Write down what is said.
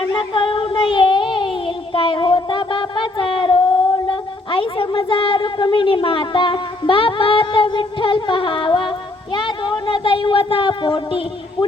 कळून येईल काय होता बापाचा रोल. आई समजा रुक्मिणी माता, बापात विठ्ठल पहावा. या दोन दैवता पोटी.